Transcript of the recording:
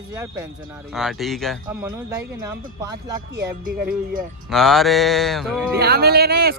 हजार पेंशन आ रही है। हाँ ठीक है। अब मनोज भाई के नाम पे 5 लाख की एफडी करी हुई है। अरे तो ब्याह में ले रहे हैं।